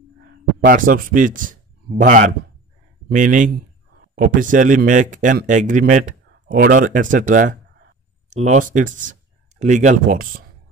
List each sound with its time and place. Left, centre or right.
0.7 s speech: right